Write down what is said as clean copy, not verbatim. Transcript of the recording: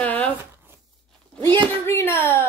Have Leaderino.